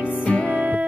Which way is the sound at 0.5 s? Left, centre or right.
Right.